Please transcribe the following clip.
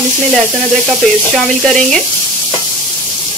इसमें लहसुन अदरक का पेस्ट शामिल करेंगे।